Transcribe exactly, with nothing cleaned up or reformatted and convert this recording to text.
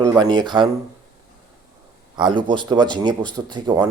বানিয়ে খান, আলু পোস্ত বা ঝিঙে পোস্তর থেকে অনেক।